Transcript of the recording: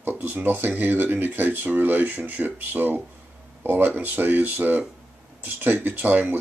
But there's nothing here that indicates a relationship, so all I can say is just take your time with.